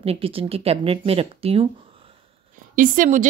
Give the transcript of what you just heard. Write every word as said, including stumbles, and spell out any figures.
अपने किचन के कैबिनेट में रखती हूँ। इससे मुझे।